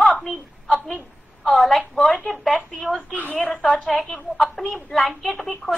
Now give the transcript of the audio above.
अपनी like world के best CEOs की ये रिसर्च है कि वो अपनी ब्लैंकेट भी खुद।